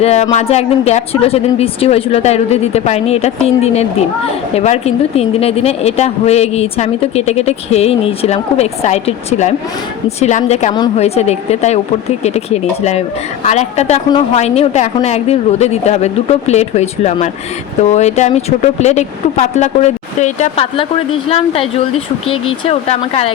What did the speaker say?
মাঝে একদিন গ্যাপ ছিল, সেদিন বৃষ্টি হয়েছিল, তাই রোদে দিতে পারিনি। এটা 3 দিনের দিন, এবার কিন্তু 3 দিনের দিনে এটা হয়ে গিয়েছে। আমি তো কেটে কেটে খেয়েই নিয়েছিলাম, খুব এক্সাইটেড ছিলাম যে কেমন হয়েছে দেখতে, তাই উপর থেকে কেটে খেয়ে নিয়েছিলাম। আর একটা তো এখনও হয়নি, ওটা এখনও একদিন রোদে দিতে হবে। দুটো প্লেট হয়েছিল আমার, তো এটা আমি ছোট প্লেট একটু পাতলা করে, তো এটা পাতলা করে দিয়েছিলাম, তাই জলদি শুকিয়ে গিয়েছে। ওটা আমাকে আর